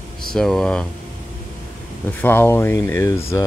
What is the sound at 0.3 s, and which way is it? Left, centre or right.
Speech, centre.